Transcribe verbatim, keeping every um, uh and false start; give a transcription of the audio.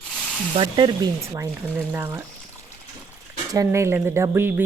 Butter beans வாங்கிட்டு வந்திருந்தாங்க சென்னையிலேருந்து. டபுள்.